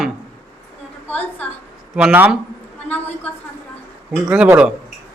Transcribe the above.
এটা পলসা। তোমার নাম? আমার নাম ঐকত সাঁতরা। কোন ক্লাসে পড়ো?